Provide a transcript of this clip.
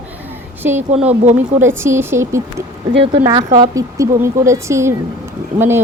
সেই কোনো বমি করেছি, সেই পিত্তি, যেহেতু না খাওয়া পিত্তি বমি করেছি, মানে।